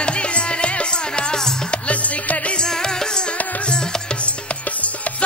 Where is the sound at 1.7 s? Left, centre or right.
Left.